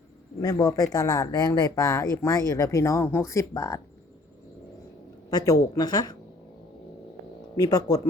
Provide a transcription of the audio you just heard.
แม่บัวไปตลาดแลงได้ปลาอีกมาอีกแล้วพี่น้อง60 บาท ปลาโจกนะคะ มีปลากด